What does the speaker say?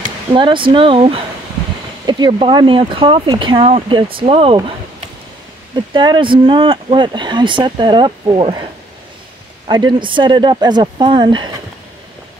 Let us know if your Buy Me a Coffee count gets low. But that is not what I set that up for. I didn't set it up as a fund.